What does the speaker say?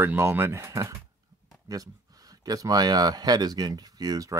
Moment. Guess my head is getting confused right.